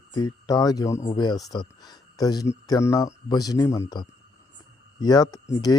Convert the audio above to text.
ती टाळ घेऊन उभे असतात, त्यांना भजनी म्हणतात. यात गेय.